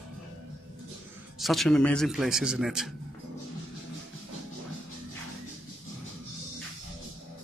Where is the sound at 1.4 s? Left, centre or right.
Centre.